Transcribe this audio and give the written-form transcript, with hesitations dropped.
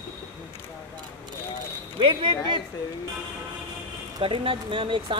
Wait wait wait. Katrina ma'am एक साथ।